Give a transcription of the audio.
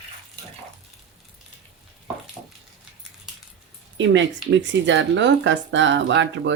ఈ మిక్సీ జార్లో కాస్త వాటర్.